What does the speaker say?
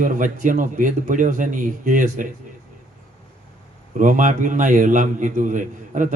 વચ્ચેનો ભેદ પડ્યો છે ને એ હે છે. રોમાપીરના હેલામ કીધું છે. અરે.